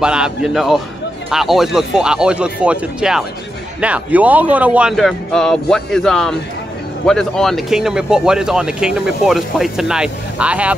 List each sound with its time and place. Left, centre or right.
0.0 s speech: centre